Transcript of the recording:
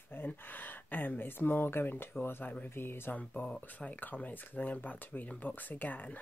It's more going towards like reviews on books, like comics, because I'm going back to reading books again.